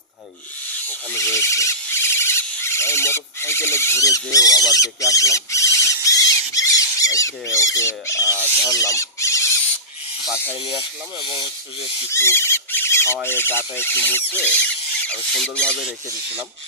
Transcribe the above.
ওখানে রয়েছে। আমি মোটর সাইকেলে ঘুরে যেয়েও আবার দেখে আসলাম, এসে ওকে ধরলাম, বাসায় নিয়ে আসলাম এবং হচ্ছে যে কিছু খাওয়ায় গাটা একটু মুছে আমি সুন্দরভাবে রেখে দিয়েছিলাম।